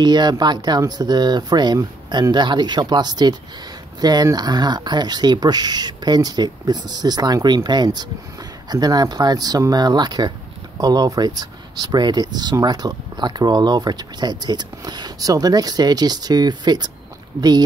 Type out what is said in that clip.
The bike down to the frame and I had it shot blasted. Then I actually brush painted it with Sisleya green paint, and then I applied some lacquer all over it, sprayed it some lacquer all over to protect it. So the next stage is to fit the